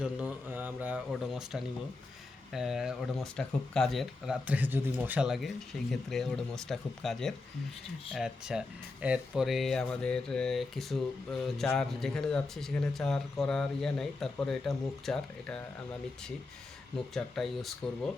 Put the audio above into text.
জন্য আমরা ওডোমসটা নিব। ওডোমসটা খুব কাজের, রাত্রে যদি মশা লাগে সেই ক্ষেত্রে ওডোমসটা খুব কাজের। আচ্ছা, এরপরে আমাদের কিছু চার, যেখানে যাচ্ছি সেখানে চার করার ইয়ে নাই, তারপরে এটা মুখ চার, এটা আমরা নিচ্ছি, মুখ চারটা ইউজ করব।